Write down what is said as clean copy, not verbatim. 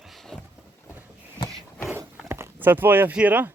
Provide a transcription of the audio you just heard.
Це твоя фіра?